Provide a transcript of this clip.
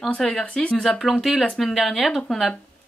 Un seul exercice. Il nous a planté la semaine dernière, donc on a